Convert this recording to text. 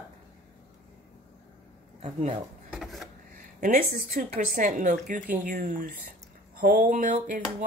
Of milk. And this is 2% milk. You can use whole milk if you want.